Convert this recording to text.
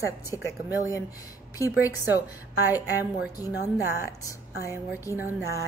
I have to take like a million pee breaks. So I am working on that. I am working on that.